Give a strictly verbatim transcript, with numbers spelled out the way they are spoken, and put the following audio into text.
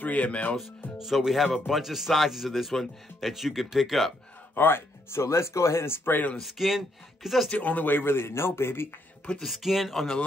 Three milliliters. So we have a bunch of sizes of this one that you can pick up. All right, so let's go ahead and spray it on the skin, because that's the only way really to know, baby. Put the skin on the